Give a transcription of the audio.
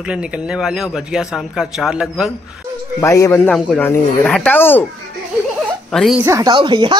के लिए निकलने वाले हैं और बज गया शाम का 4 लगभग। भाई ये बंदा हमको जाने नहीं दे रहा, हटाओ, अरे इसे हटाओ भैया।